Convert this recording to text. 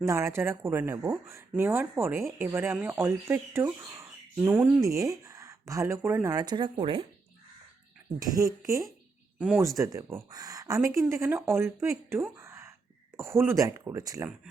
নাড়াচাড়া করে নেব। নেওয়ার পরে এবারে আমি অল্প একটু নুন দিয়ে ভালো করে নাড়াচাড়া করে ঢেকে মজতে দেব। আমি কিন্তু এখানে অল্প একটু হলুদ অ্যাড করেছিলাম।